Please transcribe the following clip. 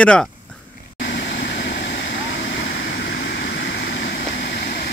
Rawh.